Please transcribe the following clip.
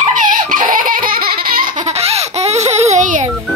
やだ。